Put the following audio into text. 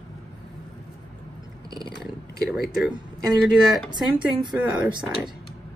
And get it right through. And you're gonna do that same thing for the other side.